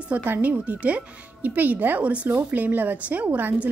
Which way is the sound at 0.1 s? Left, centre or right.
Right.